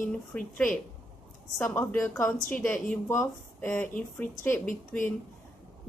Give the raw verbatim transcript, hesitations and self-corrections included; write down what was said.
In free trade. Some of the country that involved uh, in free trade between.